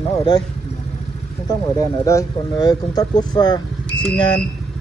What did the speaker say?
Nó ở đây, công tắc mở đèn ở đây, còn công tắc cốt pha, xi nhan.